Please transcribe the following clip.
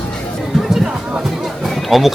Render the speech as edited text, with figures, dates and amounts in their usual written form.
어묵.